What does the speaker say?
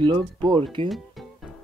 Porque.